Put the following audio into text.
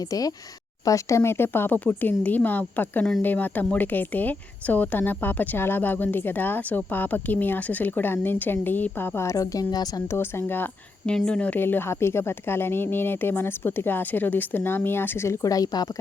అయితే first time అయితే పాప పుట్టింది మా పక్క నుండే మా తమ్ముడికైతే. సో తన పాప చాలా బాగుంది కదా. సో పాపకి మీ ఆశీస్సులు కూడా అందించండి. పాప ఆరోగ్యంగా సంతోషంగా నిండు నూరేళ్ళు హ్యాపీగా బతకాలని నేనైతే మనస్ఫూర్తిగా ఆశీర్వదిస్తున్నా. మీ ఆశీస్సులు కూడా ఈ పాపకి.